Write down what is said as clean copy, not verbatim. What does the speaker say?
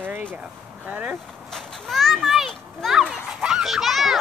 There you go. Better? Mom, my butt is sticking out.